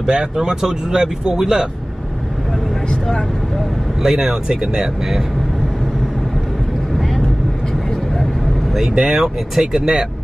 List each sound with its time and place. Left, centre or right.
0.0 s speech: centre
4.0 s speech: centre
8.7 s speech: centre